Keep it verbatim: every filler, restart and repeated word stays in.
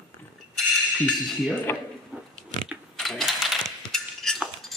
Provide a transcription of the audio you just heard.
pieces here. Okay.